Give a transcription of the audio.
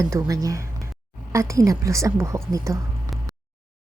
Hantungan niya at hinaplos ang buhok nito.